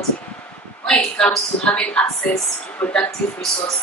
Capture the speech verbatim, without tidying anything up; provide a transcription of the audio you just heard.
When it comes to having access to productive resources.